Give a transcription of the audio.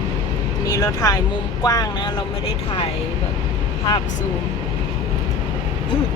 นี่เราถ่ายมุมกว้างนะ เราไม่ได้ถ่ายแบบภาพซูม